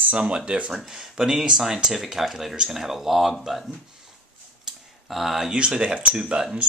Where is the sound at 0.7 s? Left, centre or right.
Centre.